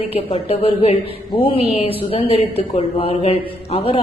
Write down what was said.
ஆசீர்வதிக்கப்பட்டவர்கள் பூமியை சுதந்தரித்துக் கொள்வார்கள்.